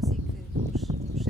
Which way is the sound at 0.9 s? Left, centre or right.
Right.